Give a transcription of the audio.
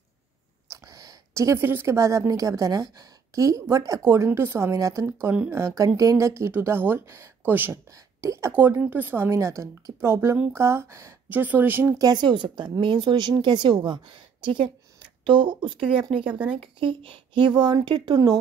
ठीक है, फिर उसके बाद आपने क्या बताना है कि what according to Swaminathan contain the key to the whole question. ठीक, अकॉर्डिंग टू स्वामीनाथन कि प्रॉब्लम का जो सॉल्यूशन कैसे हो सकता है, मेन सॉल्यूशन कैसे होगा। ठीक है, तो उसके लिए आपने क्या बताना है, क्योंकि he wanted to know.